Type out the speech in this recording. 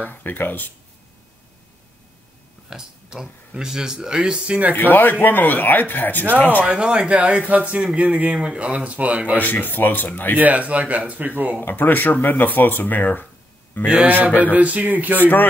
Because. Are you seen that You like women with eye patches, don't you? No, I don't like that. I like a cutscene in the beginning of the game when I'm not spoiling anybody. She floats a knife. Yeah, it's like that. It's pretty cool. I'm pretty sure Midna floats a mirror. Mirrors are bigger. But she can kill you. Screw